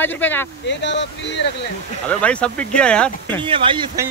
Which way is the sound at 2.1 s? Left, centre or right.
Centre.